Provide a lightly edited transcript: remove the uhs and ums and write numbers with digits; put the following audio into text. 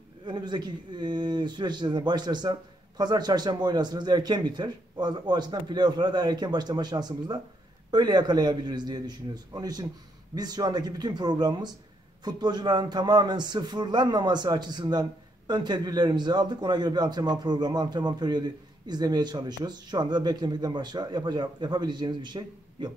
Önümüzdeki süreç içerisinde başlarsa pazar çarşamba oynarsınız, erken biter. O açıdan playoff'lara daha erken başlama şansımız da öyle yakalayabiliriz diye düşünüyoruz. Onun için biz şu andaki bütün programımız futbolcuların tamamen sıfırlanmaması açısından ön tedbirlerimizi aldık. Ona göre bir antrenman programı, antrenman periyodu izlemeye çalışıyoruz. Şu anda da beklemekten başka yapabileceğimiz bir şey yok.